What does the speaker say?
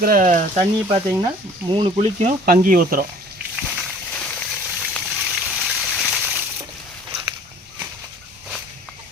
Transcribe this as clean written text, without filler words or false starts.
இருக்கிற தண்ணியை பார்த்தீங்கன்னா 3 குழிக்கும் பங்கி ஊற்றுறோம்.